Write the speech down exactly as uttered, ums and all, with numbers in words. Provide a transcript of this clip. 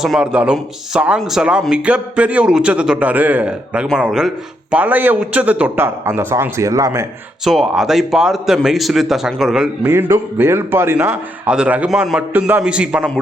மோசமாக இருந்தாலும் சாங்ஸ் எல்லாம் மிகப்பெரிய ஒரு உச்சத்தை தொட்டார் ரகுமான் அவர்கள். பழைய உச்சத்தை தொட்டார் அந்த சாங்ஸ் எல்லாமே. ஸோ அதை பார்த்த மெய் சிலிர்த்த சங்கர்கள் மீண்டும் வேல்பாரினா அது ரகுமான் மட்டும்தான் மியூசிக் பண்ண முடியும்.